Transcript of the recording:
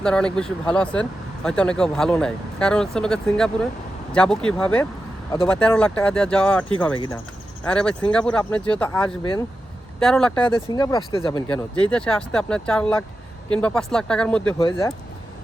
আপনারা অনেক বেশি ভালো আছেন, হয়তো অনেকেও ভালো নাই। কারণ হচ্ছে লোকের সিঙ্গাপুরে যাবো কীভাবে, অথবা 13 লাখ টাকা দিয়ে যাওয়া ঠিক হবে কিনা। আরে ভাই, সিঙ্গাপুর আপনি যেহেতু আসবেন, 13 লাখ টাকা দিয়ে সিঙ্গাপুর আসতে যাবেন কেন? যেই দেশে আসতে আপনার 4 লাখ কিংবা 5 লাখ টাকার মধ্যে হয়ে যায়।